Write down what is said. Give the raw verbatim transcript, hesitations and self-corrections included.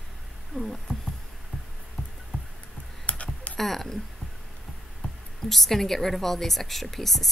Oh, well. Um, I'm just gonna get rid of all these extra pieces.